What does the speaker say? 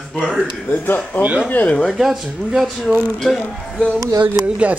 Burning. They thought, oh, look at him. I got you. We got you on the tape. Yeah, we got you. We got